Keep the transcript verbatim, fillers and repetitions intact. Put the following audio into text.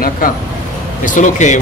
Acá. Esto es lo que